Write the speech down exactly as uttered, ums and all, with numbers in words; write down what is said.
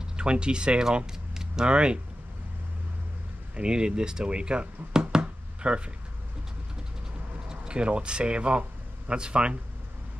twenty-seven. All right. I needed this to wake up. Perfect. Good old seven. That's fine.